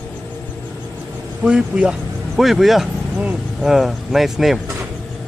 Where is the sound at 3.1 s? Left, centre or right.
Centre.